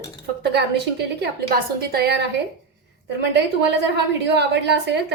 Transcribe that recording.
फक्त गार्निशिंग केली की आपली बासुंदी तयार आहे. तर मंडळी, तुम्हाला जर हा व्हिडिओ आवडला असेल.